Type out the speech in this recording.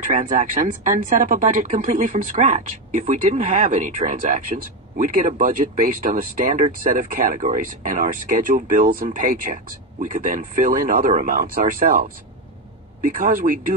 Transactions and set up a budget completely from scratch? If we didn't have any transactions, we'd get a budget based on a standard set of categories and our scheduled bills and paychecks. We could then fill in other amounts ourselves. Because we do